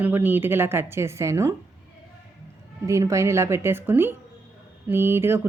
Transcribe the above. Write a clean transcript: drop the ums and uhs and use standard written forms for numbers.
కూడా నీట్గా ఇలా కట్ చేసాను. దీనిపైన ఇలా పెట్టేసుకుని నీట్గా.